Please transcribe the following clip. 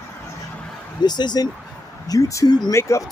This isn't YouTube makeup.